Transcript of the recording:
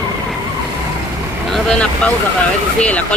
Vamos a hacer una pausa para ver si sigue la cola.